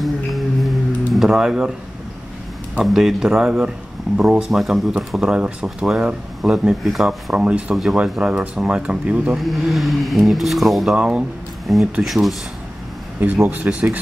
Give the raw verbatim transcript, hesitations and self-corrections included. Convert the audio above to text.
Driver, update driver, browse my computer for driver software, let me pick up from list of device drivers on my computer. You need to scroll down, you need to choose Xbox three sixty.